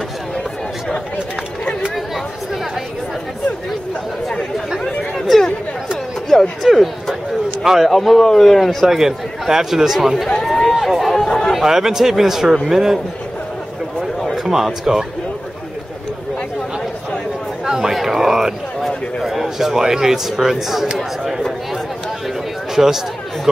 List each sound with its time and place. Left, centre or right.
1.1 s chatter: left
5.1 s chatter: centre
6.6 s speech: centre
7.9 s speech: centre
8.8 s speech: centre
10.7 s run: centre
11.2 s chatter: left
11.6 s speech: centre
14.3 s speech: centre
17.6 s a sound: centre
19.2 s speech: centre
22.8 s speech: centre